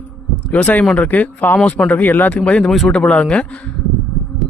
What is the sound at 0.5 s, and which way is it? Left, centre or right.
Speech, left.